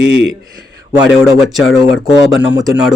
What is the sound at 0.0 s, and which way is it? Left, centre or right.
Speech, right.